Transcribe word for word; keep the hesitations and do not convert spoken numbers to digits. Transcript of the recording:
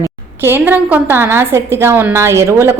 కేంద్రం కొంత అనాసక్తిగా ఉన్న ఎరువుల.